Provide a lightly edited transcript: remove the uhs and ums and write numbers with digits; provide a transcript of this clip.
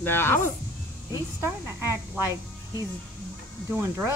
Now, he's starting to act like he's doing drugs.